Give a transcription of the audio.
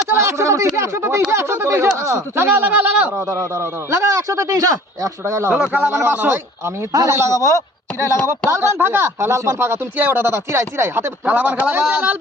চলো, 100 300, 100 300, 100 300, লাগাও লাগাও লাগাও। দাঁড়াও দাঁড়াও দাঁড়াও দাঁড়াও। লাগাও 100 300। 100 টাকায় লাগাবো। চলো, কালাপান 500। আমি চিরাই লাগাবো, চিরাই লাগাবো। লাল পান ফাঁকা। হ্যাঁ, লাল পান ফাঁকা। তুমি চিরাই ওটা দাদা, চিরাই চিরাই হাতে। কালাপান, কালাপান। লাল।